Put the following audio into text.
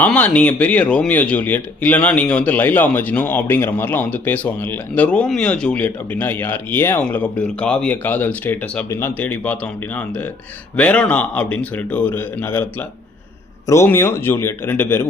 ஆமாம், நீங்கள் பெரிய ரோமியோ ஜூலியட் இல்லைனா நீங்கள் வந்து லைலா மஜ்னு அப்படிங்கிற மாதிரிலாம் வந்து பேசுவாங்கல்ல. இந்த ரோமியோ ஜூலியட் அப்படின்னா யார், ஏன் அவங்களுக்கு அப்படி ஒரு காவிய காதல் ஸ்டேட்டஸ் அப்படின்லாம் தேடி பார்த்தோம் அப்படின்னா வந்து வெரோனா அப்படின்னு சொல்லிட்டு ஒரு நகரத்தில் ரோமியோ ஜூலியட் ரெண்டு பேரும்.